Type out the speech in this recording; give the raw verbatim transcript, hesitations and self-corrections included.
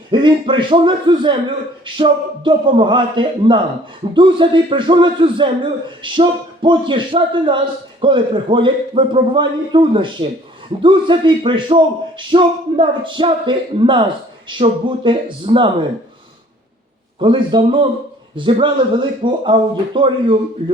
Він прийшов на цю землю, щоб допомагати нам. Дух Святий прийшов на цю землю, щоб потішати нас, коли приходять випробування і труднощі. Дух Святий прийшов, щоб навчати нас, щоб бути з нами. Колись давно зібрали велику аудиторію.